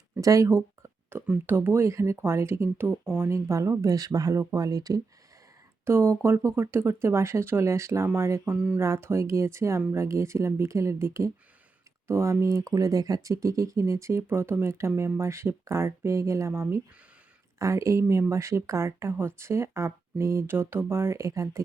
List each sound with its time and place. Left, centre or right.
0.2 s a sound: right
1.5 s speech: right
5.8 s speech: right
8.5 s speech: centre
8.8 s speech: right